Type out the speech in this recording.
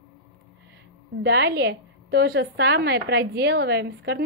Далее то же самое проделываем с